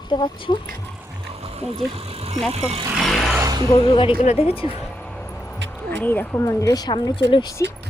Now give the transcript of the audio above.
দেখতে পাচ্ছ এই যে দেখো গরুর গাড়িগুলো দেখেছো? আর এই দেখো মন্দিরের সামনে চলে এসেছি।